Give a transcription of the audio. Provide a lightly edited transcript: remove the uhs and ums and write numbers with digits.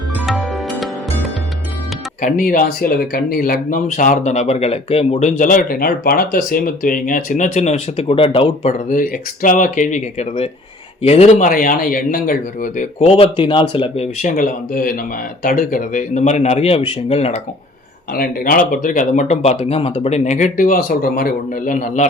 கன்னி ராசி அல்லது கன்னி லக்னம் சார்ந்த நபர்களுக்கு முடிஞ்சளவு இன்றைய நாள் பணத்தை சேமித்து வைங்க. சின்ன சின்ன விஷயத்துக்கு கூட டவுட் படுறது, எக்ஸ்ட்ராவாக கேள்வி கேட்கறது, எதிர்மறையான எண்ணங்கள் வருவது, கோபத்தினால் சில விஷயங்களை வந்து நம்ம தடுக்கிறது, இந்த மாதிரி நிறைய விஷயங்கள் நடக்கும். ஆனால் இன்றைய நாளை பொறுத்த வரைக்கும் அதை மட்டும் பார்த்துங்க. மற்றபடி நெகட்டிவாக சொல்கிற மாதிரி ஒன்றும் இல்லை, நல்லா.